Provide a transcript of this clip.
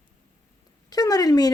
Kenar ilmeğini